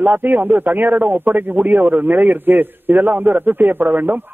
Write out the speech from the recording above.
எல்லாத்தையும் வந்து தனியாரிடம் ஒப்படைக்கக்கூடிய ஒரு நிலை இருக்கு. இதெல்லாம் வந்து ரத்து செய்யப்பட வேண்டும்.